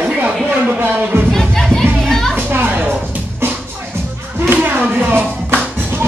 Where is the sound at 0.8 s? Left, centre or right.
Right.